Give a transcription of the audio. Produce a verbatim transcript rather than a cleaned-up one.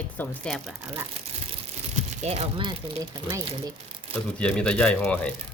สมแซ่บละเอาละ แกะออกมาจังเด้ข้างในจังเด้ แต่สุเทียมีแต่ย่ายห่อให้